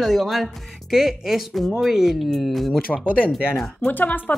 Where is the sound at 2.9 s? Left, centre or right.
Left.